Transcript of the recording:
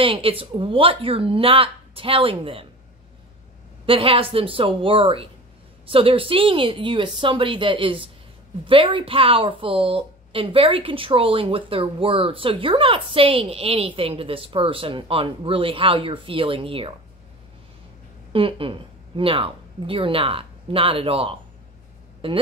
It's what you're not telling them that has them so worried. So they're seeing you as somebody that is very powerful and very controlling with their words. So you're not saying anything to this person on really how you're feeling here. Mm-mm. No, you're not. Not at all. And